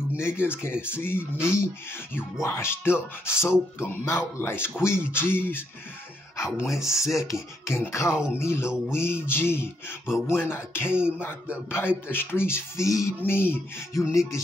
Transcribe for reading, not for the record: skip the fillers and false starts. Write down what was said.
Niggas can't see me. You washed up, soak them out like squeegees. I went second, can call me Luigi. But when I came out the pipe, the streets feed me. You niggas.